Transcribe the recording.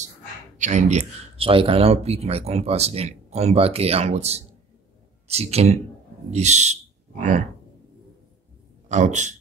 Join there. So I can now pick my compass, then come back here and what, thicken this one out.